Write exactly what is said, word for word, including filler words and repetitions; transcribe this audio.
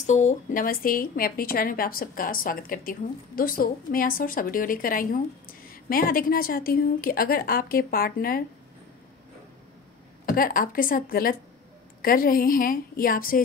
दोस्तों नमस्ते, मैं अपनी चैनल पे आप सबका स्वागत करती हूँ। दोस्तों मैं यहाँ शॉर्ट सा वीडियो लेकर आई हूँ। मैं यहाँ देखना चाहती हूँ कि अगर आपके पार्टनर अगर आपके साथ गलत कर रहे हैं या आपसे।